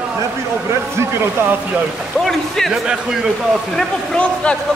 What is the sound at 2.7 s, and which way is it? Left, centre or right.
Speech, centre.